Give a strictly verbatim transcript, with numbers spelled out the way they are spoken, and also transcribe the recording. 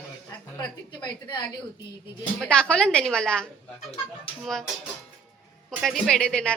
प्रतीकची मैत्रीण आली होती, ती गेली. मग दाखवलं ना त्यांनी मला. मग मग कधी पेढे देणार?